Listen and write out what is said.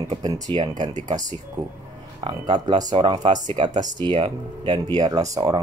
Kebencian ganti kasihku. Angkatlah seorang fasik atas dia, dan biarlah seorang